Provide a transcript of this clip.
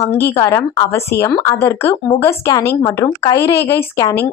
அங்கீகாரம் அவசியம். அதற்கு முக ஸ்கேனிங் மற்றும் கைரேகை ஸ்கேனிங்.